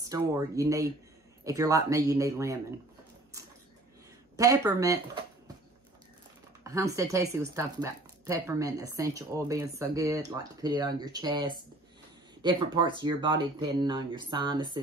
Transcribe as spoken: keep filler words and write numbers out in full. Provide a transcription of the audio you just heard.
Store. You need, if you're like me, you need lemon. Peppermint. Homestead Tessie was talking about peppermint essential oil being so good, like to put it on your chest, different parts of your body depending on your sinuses.